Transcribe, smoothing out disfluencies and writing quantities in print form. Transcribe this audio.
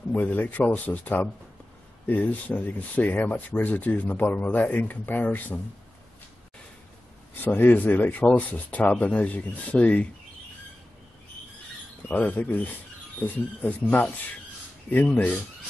Where the electrolysis tub is, and you can see how much residue is in the bottom of that in comparison. So here's the electrolysis tub, and as you can see, I don't think there's as much in there.